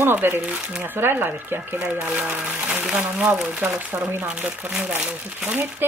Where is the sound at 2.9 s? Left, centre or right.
Right.